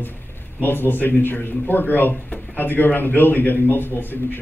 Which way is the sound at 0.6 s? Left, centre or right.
Left.